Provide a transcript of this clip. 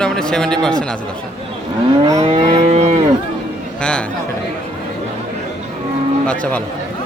মোটামুটি 70% আছে দর্শক। হ্যাঁ, সেটাই। বাচ্চা ভালো।